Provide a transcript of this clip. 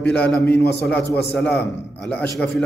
Rabbil alamin wa salatu wa salam ala ashrafil.